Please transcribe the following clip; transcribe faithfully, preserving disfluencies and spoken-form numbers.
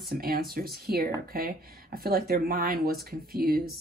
Some answers here, okay? I feel like their mind was confused.